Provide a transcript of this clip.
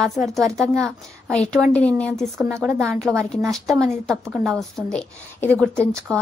వారు త్వరితంగా ఎటువంటి నిర్ణయం తీసుకున్నా కూడా దాంట్లో వారికి నష్టం అనేది తప్పకుండా వస్తుంది. ఇది గుర్తుంచుకోవాలి.